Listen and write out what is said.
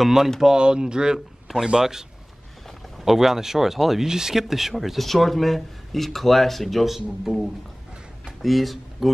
The money ball and drip. 20 bucks. Oh, we on the shorts. Hold up, you just skipped the shorts. The shorts, man. These classic Joseph Abboud. These.